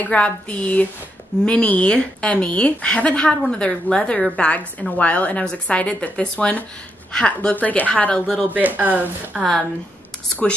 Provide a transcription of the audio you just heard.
I grabbed the mini Emmy. I haven't had one of their leather bags in a while, and I was excited that this one looked like it had a little bit of squishy.